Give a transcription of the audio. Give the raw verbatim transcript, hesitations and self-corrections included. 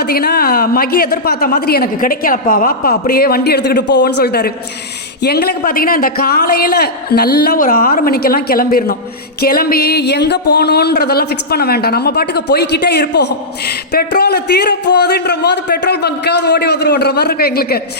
பார்த்தீங்கன்னா மகி எதிர்பார்த்த மாதிரி எனக்கு கிடைக்கலப்பா, வாப்பா அப்படியே வண்டி எடுத்துக்கிட்டு போவோன்னு சொல்லிட்டாரு. எங்களுக்கு பார்த்தீங்கன்னா இந்த காலையில் நல்லா ஒரு ஆறு மணிக்கெல்லாம் கிளம்பிடணும். கிளம்பி எங்கே போகணுன்றதெல்லாம் ஃபிக்ஸ் பண்ண வேண்டாம், நம்ம பாட்டுக்கு போய்க்கிட்டே இருப்போம். பெட்ரோலை தீர போகுதுன்ற போது பெட்ரோல் பங்காவது ஓடி வந்துருவோன்ற மாதிரி இருக்கும் எங்களுக்கு.